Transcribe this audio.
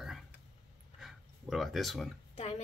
What about this one? Diamond.